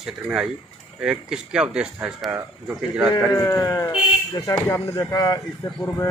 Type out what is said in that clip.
क्षेत्र में आई, किस क्या उद्देश्य था इसका, जो कि जिलाधिकारी भी थे? जैसा कि आपने देखा, इससे पूर्व।